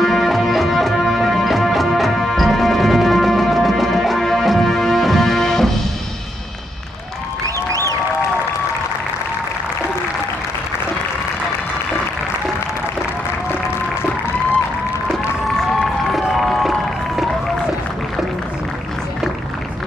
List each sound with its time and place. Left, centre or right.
0.0 s music: centre
7.4 s a sound: right
15.8 s run: centre